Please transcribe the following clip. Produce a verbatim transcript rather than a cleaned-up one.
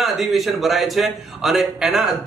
અધિવેશન ભરાય છે અને એના.